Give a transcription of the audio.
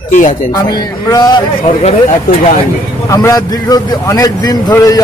ঠিক আছে। আমরা দীর্ঘ অনেক দিন ধরেই।